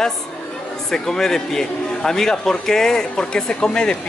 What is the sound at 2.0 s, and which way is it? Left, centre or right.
Speech, centre.